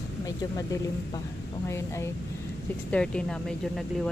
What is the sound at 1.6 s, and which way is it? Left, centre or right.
Speech, centre.